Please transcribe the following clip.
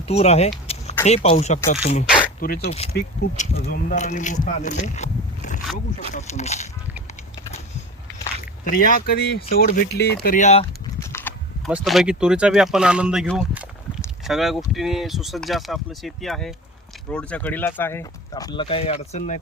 तूर आहे, हे पाहू शकता तुम्ही. तुरीचं पीक खूप जोमदार आणि मोठं आलेलं आहे, बघू शकता तुम्ही. तर या कधी सवड भेटली तर या, मस्तपैकी तुरीचा बी आपण आनंद घेऊ. सगळ्या गोष्टींनी सुसज्ज असं आपलं शेती आहे, रोडच्या कडीलाच आहे, तर आपल्याला काही अडचण नाही.